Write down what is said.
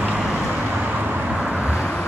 (no speech)